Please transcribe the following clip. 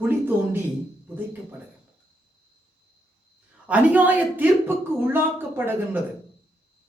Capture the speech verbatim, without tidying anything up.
குழி தோண்டி புதைக்கப்படுகின்றது, அநியாய தீர்ப்புக்கு உள்ளாக்கப்படுகின்றது.